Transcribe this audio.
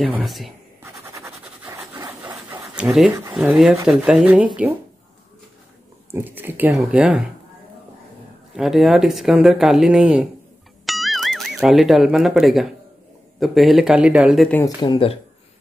वहाँ से। अरे अरे यार चलता ही नहीं क्यों, इसके क्या हो गया? अरे यार इसके अंदर काली नहीं है, काली डालवाना पड़ेगा। तो पहले काली डाल देते हैं उसके अंदर।